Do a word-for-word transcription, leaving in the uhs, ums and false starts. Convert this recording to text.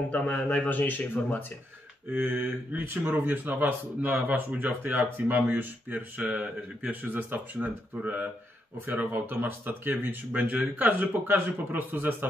Tam najważniejsze informacje. Liczymy również na was, na wasz udział w tej akcji. Mamy już pierwsze, pierwszy zestaw przynęt, które ofiarował Tomasz Statkiewicz. Będzie każdy, każdy po prostu zestaw.